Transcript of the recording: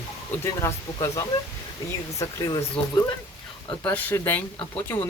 Один раз показали, їх закрили, зловили перший день, а потім вони.